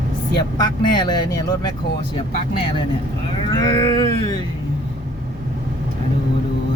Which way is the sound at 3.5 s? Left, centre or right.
Left.